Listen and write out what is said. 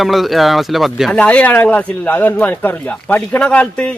നമ്മളെ ഏഴാം ക്ലാസ്സിലെ പദ്യം. അല്ല, അത് ഏഴാം ക്ലാസ്സിലല്ല, അതൊന്നും എനിക്കറിയില്ല. പഠിക്കണ കാലത്ത്.